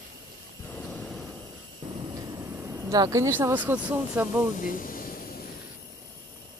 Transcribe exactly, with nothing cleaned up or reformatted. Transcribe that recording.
Да, конечно, восход солнца обалдеть.